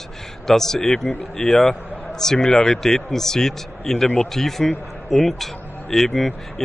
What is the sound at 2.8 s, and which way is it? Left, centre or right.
A man's voice, centre.